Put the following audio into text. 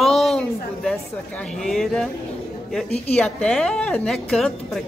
Longo dessa carreira, e até, né, canto para